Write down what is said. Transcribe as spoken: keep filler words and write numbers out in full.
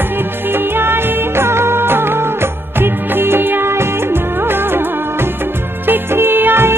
चिट्ठी आई ना, चिट्ठी आई ना, चिट्ठी आई।